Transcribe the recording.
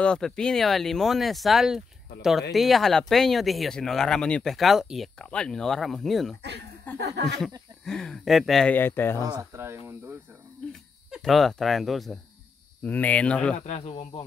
Dos pepinos, lleva limones, sal, tortillas, jalapeños. Dije yo, si no agarramos ni un pescado, y es cabal, no agarramos ni uno. Este es Todas traen un dulce. Todas traen dulce. Menos los. Trae su bombón.